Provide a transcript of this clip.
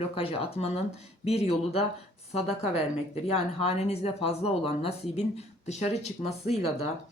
Blokajı atmanın bir yolu da sadaka vermektir. Yani hanenizde fazla olan nasibin dışarı çıkmasıyla da.